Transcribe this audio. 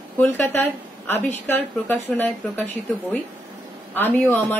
কলকাতার আবিষ্কার প্রকাশনায় প্রকাশিত বই আমিও আমার।